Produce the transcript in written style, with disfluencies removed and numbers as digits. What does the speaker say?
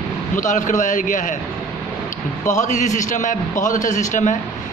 मुतारफ़ करवाया गया है। बहुत ईजी सिस्टम है, बहुत अच्छा सिस्टम है।